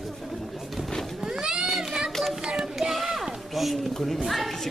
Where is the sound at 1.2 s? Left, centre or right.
Centre.